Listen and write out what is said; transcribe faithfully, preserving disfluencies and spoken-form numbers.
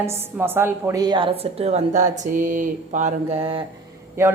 மசால் பொடி அரைச்சிட்டு வந்தாச்சு பாருங்கள். எவ்வளோ.